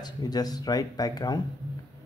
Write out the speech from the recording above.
You just write background.